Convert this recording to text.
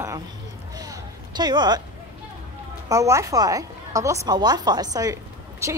Tell you what, my Wi-Fi, I've lost my Wi-Fi, so gee.